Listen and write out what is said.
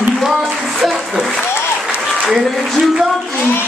You are successful. It ain't you donkey.